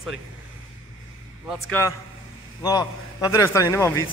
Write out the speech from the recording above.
Sorry. Lacka. No, na druhé straně nemám víc.